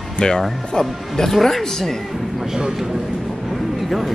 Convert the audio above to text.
They are? That's what I'm saying. My shorts are Where are we going?